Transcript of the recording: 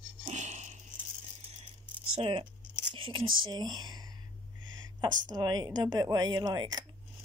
So, if you can see, that's the bit where you like.